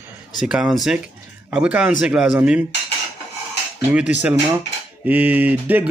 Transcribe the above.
Se 45. Apre 45 la, zanmi m, nou rete sèlman 2.